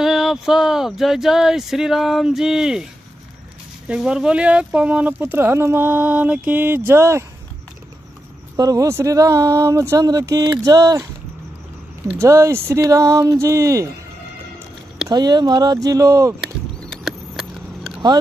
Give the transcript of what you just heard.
हैं आप सब? जय जय श्री राम जी। एक बार बोलिए पवन पुत्र हनुमान की जय, प्रभु श्री रामचंद्र की जय, जय श्री राम जी। खाइए महाराज जी लोग।